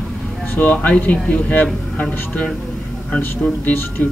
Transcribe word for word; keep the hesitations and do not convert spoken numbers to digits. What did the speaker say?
So I think you have understood understood this tutorial.